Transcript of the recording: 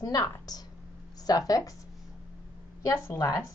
Not. Suffix? Yes, less.